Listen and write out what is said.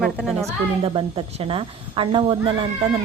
ಹೋಗ್ತಾನೆ ಸ್ಕೂಲಿಂದ ಬಂದ ತಕ್ಷಣ. ಅಣ್ಣ ಹೋದ್ನಲ್ಲ ಅಂತ.